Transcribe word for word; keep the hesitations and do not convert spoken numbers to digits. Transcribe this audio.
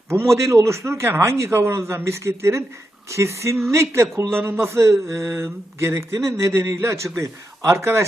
Bu modeli oluştururken hangi kavanozdan misketlerin kesinlikle kullanılması e, gerektiğini nedeniyle açıklayın. Arkadaşlar.